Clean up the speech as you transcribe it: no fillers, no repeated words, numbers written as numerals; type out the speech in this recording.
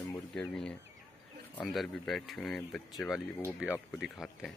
मुर्गे भी हैं, अंदर भी बैठे हुए हैं बच्चे वाली, वो भी आपको दिखाते हैं।